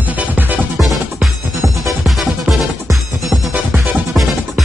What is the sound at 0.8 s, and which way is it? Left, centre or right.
Music, centre.